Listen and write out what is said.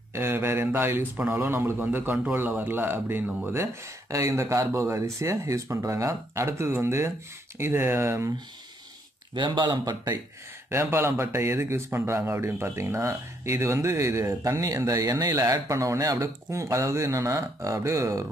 வேறு எந்த oil use பண்ணாலும் நம்மளுக்கு வந்து கண்ட்ரோலில் வரல அப்படின்னும் போது இந்த கார்போக அரிசியை யூஸ் பண்ணுறாங்க. அடுத்தது வந்து இது வேம்பாலம் பட்டை. வேம்பாலம் பட்டை எதுக்கு யூஸ் பண்ணுறாங்க அப்படின்னு பார்த்தீங்கன்னா, இது வந்து இது தண்ணி அந்த எண்ணெயில் ஆட் பண்ண உடனே அப்படியே அதாவது என்னென்னா அப்படியே.